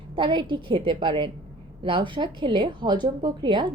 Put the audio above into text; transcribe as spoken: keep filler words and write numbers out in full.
তারা এটি খেতে পারেন। লাউ শাক খেলে হজম প্রক্রিয়া।